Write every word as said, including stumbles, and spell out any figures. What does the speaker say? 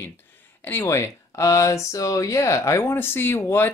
Anyway, uh, so yeah, I wanna see what